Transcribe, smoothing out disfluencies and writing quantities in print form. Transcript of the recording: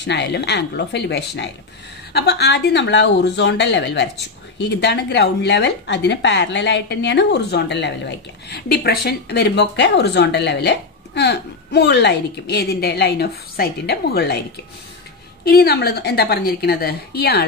ആയാലും angle of elevation ആയാലും. അപ്പോൾ ആദ്യം നമ്മൾ ആ ഹൊറിസോണ്ടൽ ലെവൽ വരച്ചു. ഇതാണ് ഗ്രൗണ്ട് ലെവൽ, അതിന് പാരലലായിട്ട് തന്നെയാണ് ഹൊറിസോണ്ടൽ ലെവൽ വരയ്ക്കുക. ഡിപ്രഷൻ വരുമ്പോൾ ഒക്കെ ഹൊറിസോണ്ടൽ ലെവല് മുകളിലായിരിക്കും, ഏതിന്റെ ലൈൻ ഓഫ് സൈറ്റിന്റെ മുകളിലായിരിക്കും. ഇനി നമ്മൾ എന്താ പറഞ്ഞിരിക്കുന്നത്? ഇയാൾ